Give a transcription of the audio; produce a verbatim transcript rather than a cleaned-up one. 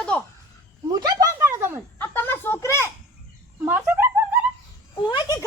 તો મુજે ફોન કર્યો તમે? આ તમારા છોકરે. મારા છોકરા ફોન કર્યો? ઓવે કે.